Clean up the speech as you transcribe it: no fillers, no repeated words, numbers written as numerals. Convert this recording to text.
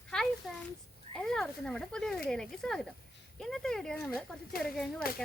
Hi friends, എല്ലാവർക്കും നമ്മുടെ പുതിയ വീഡിയോയിലേക്ക് സ്വാഗതം. ഇന്നത്തെ വീഡിയോ നമ്മൾ കുറച്ച് ചെറുകിഴങ്ങ് പറിക്കാൻ.